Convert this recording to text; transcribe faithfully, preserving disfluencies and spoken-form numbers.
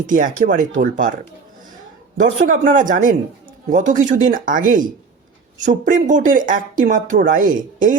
একেবারে তোলপাড়। দর্শক, আপনারা জানেন, গত কিছুদিন আগেই সুপ্রিম কোর্টের একটি মাত্র রায়ে এই